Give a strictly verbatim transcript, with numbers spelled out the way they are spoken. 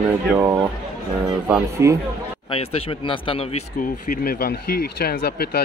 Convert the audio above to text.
Do Van Hee. A jesteśmy na stanowisku firmy Van Hee i chciałem zapytać,